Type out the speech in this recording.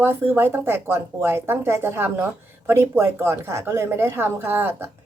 ว่าซื้อไว้ตั้งแต่ก่อนป่วยตั้งใจจะทำเนาะพอดีป่วยก่อนค่ะ ก็เลยไม่ได้ทำค่ะ